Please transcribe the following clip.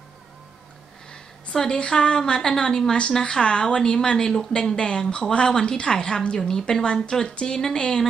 สวัสดีค่ะ มัด Anonymous นะคะ วันนี้มาในลุคแดงๆ เพราะว่าวันที่ถ่ายทำอยู่นี้เป็นวันตรุษจีนนั่นเอง